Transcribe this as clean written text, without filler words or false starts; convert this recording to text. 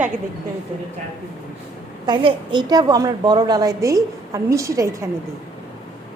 আগে দেখতে হতো। তাইলে এইটা আমরা বড় ডালায় দিই আর মিশিটা এইখানে দিই।